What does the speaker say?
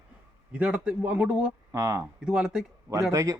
ഇത് ഇടത്ത് അങ്ങോട്ട് പോവാ. ഇത് വലത്തേക്ക്. വലത്തേക്ക്.